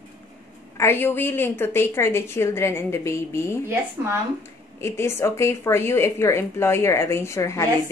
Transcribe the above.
Are you willing to take care of the children and the baby? Yes, ma'am. It is okay for you if your employer arrange your holiday?